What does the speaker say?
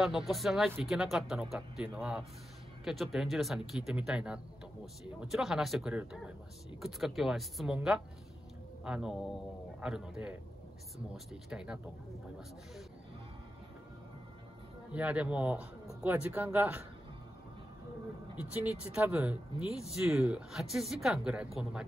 残さないといけなかったのかっていうのは、今日ちょっとエンジェルさんに聞いてみたいなと思うし、もちろん話してくれると思いますし、いくつか今日は質問が、あるので、質問をしていきたいなと思います。いや、でも、ここは時間が、1日多分28時間ぐらいこの街。